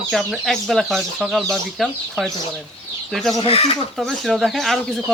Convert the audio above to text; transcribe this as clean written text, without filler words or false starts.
আপনি এক বেলা খাওয়াইতে, সকাল বা বিকাল খাওয়াইতে পারেন। তো এটা প্রথমে কী করতে হবে সেটাও দেখেন। আরও কিছু।